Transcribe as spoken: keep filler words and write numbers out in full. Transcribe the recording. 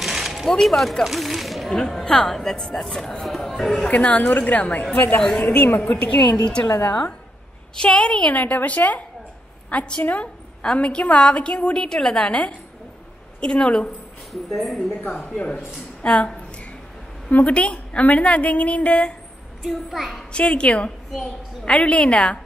वो भी बहुत कम. हाँ, that's that's enough. നാനൂറ് ഗ്രാമായി. അപ്പൊ ഇതാ, ഇത് ഇമ്മക്കുട്ടിക്ക് വേണ്ടിയിട്ടുള്ളതാ. ഷെയർ ചെയ്യണം കേട്ടോ. പക്ഷെ അച്ഛനും അമ്മയ്ക്കും വാവയ്ക്കും കൂടിയിട്ടുള്ളതാണ്. ഇരുന്നോളൂ. ആ അമ്മക്കുട്ടി, അമ്മയുടെ നഖം എങ്ങനെയുണ്ട്? ശരിക്കും അടിപൊളിയുണ്ടാ?